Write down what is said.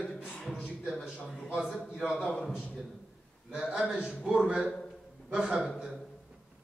Psikolojik de meşan dixwazin îrada wir bişkênin. Lê em ê ji gor ve bixebitin.